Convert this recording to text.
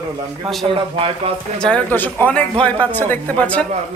কিন্তু গরুটা ভয় পাচ্ছে। যাই হোক দর্শক, অনেক ভয় পাচ্ছে, দেখতে পাচ্ছেন।